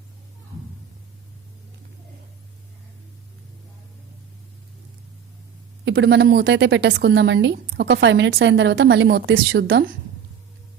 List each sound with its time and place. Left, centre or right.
5.8 s a woman's voice: right